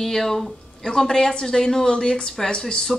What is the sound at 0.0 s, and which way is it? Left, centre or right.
Speech, centre.